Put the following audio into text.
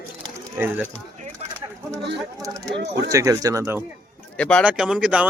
এই যে দেখো, উঠছে, খেলছে না তাও। এ পায়রা কেমন কি দাম?